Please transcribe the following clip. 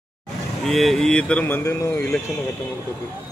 ಈ ಥರ ಮಂದಿನೂ ಇಲೆಕ್ಷನ್ ಕಟ್ಟ ಮಾಡ್ಕೋತೀವಿ.